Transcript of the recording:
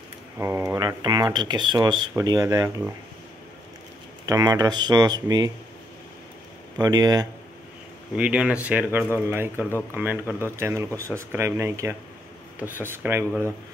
और टमाटर के सॉस पड़ी है, देख लो, टमाटर सॉस भी पड़ी है। वीडियो ने शेयर कर दो, लाइक कर दो, कमेंट कर दो। चैनल को सब्सक्राइब नहीं किया तो सब्सक्राइब कर दो।